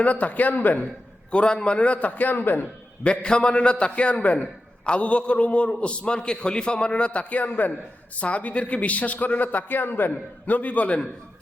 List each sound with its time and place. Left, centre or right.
0.0 s a man's voice: left
1.3 s a man's voice: left
3.0 s a man's voice: left